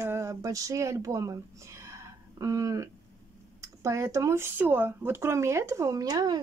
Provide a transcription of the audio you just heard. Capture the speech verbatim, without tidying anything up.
Большие альбомы. Поэтому все. Вот кроме этого у меня.